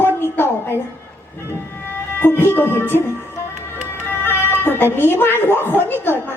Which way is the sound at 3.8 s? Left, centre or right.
Left.